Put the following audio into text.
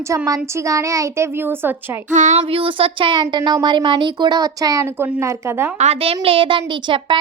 కొంచెం మంచిగానే అయితే వ్యూస్ వచ్చాయి. వ్యూస్ వచ్చాయి అంటున్నావు, మరి మనీ కూడా వచ్చాయి అనుకుంటున్నారు కదా. అదేం లేదండి, చెప్పాను.